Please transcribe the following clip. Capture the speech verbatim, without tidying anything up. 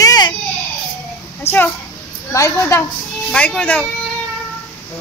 আসো, বাই করে দাও, বাই করে দাও।